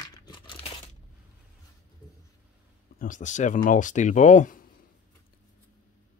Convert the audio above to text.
That's the 7mm steel ball.